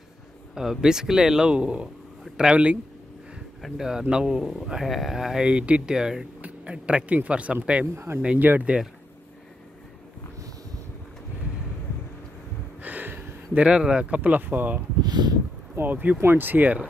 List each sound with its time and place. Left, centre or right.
0.6 s speech: centre
3.6 s speech: centre
7.9 s speech: right
8.2 s speech: centre
12.8 s a sound: right
13.7 s speech: centre
15.0 s a sound: right
15.7 s speech: right